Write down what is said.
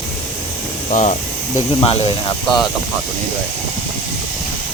ก็ดึงขึ้นมาเลยนะครับ ก็ต้องถอดตัวนี้ด้วย